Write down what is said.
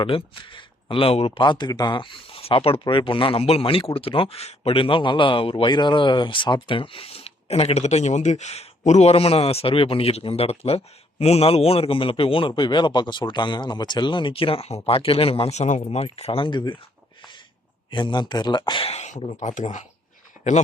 நல்லா ஒரு பார்த்துக்கிட்டான், சாப்பாடு ப்ரொவைட் பண்ணான். நம்மளும் மணி கொடுத்துட்டோம். பட் இருந்தாலும் நல்லா ஒரு வயிறார சாப்பிட்டேன். ஏன்னா கிட்டத்தட்ட இங்கே வந்து ஒரு வாரமாக நான் சர்வே பண்ணிக்கிட்டு இருக்கேன். இந்த இடத்துல 3 நாள் ஓனர் கம்பெனியில் போய் ஓனர் போய் வேலை பார்க்க சொல்லிட்டாங்க. நம்ம செல்லம் நிற்கிறேன். அவன் பார்க்கல எனக்கு மனசெல்லாம் ஒரு மாதிரி கலங்குது. ஏன்னு தெரில. பார்த்துக்கலாம். எல்லாம்.